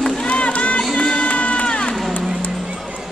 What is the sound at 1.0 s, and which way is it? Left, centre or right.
Crowd, left.